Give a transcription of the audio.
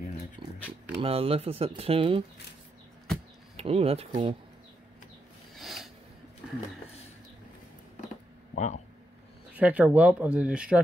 Maleficent Toon. Ooh, that's cool. Wow. Protector Whelp of the Destruction.